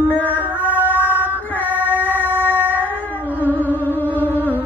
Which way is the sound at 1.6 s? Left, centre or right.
Right.